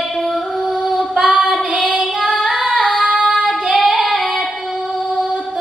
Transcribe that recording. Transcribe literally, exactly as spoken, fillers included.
Tu panenga.